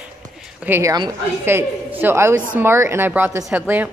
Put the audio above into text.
Okay, here, I'm okay. So I was smart and I brought this headlamp.